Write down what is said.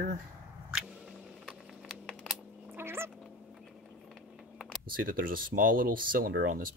You'll see that there's a small little cylinder on this